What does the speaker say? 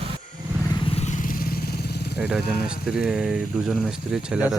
এটা হচ্ছে মিস্ত্রি, এই দুজন মিস্ত্রি, ছেলেটা।